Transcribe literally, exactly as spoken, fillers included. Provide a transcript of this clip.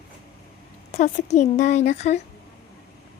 Touch screen ได้นะคะ